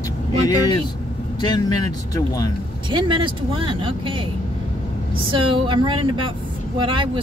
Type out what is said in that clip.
It is 10 minutes to 1. 10 minutes to 1, okay. So I'm running about what I was